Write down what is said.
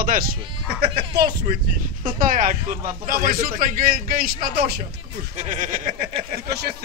Odeszły. Poszły ci. No jak kurwa, bo to Dawaj, rzucaj gęś na dosiad, kurwa. Tylko się.